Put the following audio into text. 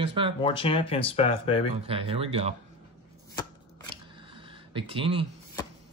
Path. More Champion's Path, baby. Okay, here we go. Victini.